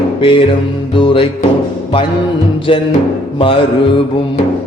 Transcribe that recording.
பெருந்துறைக்கும் வஞ்சன் மருவும்.